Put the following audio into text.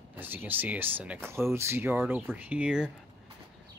As you can see, it's in a closed yard over here.